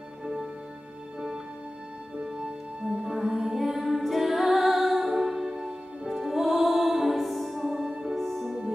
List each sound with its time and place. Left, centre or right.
3.0 s music: centre
7.7 s music: centre
8.1 s music: centre